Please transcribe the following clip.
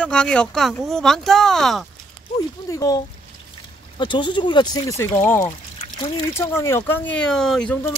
강의 역강. 오, 많다. 오, 이쁜데 이거. 아, 저수지고기 같이 생겼어 이거. 군위 위천강의 역강이에요. 이 정도면.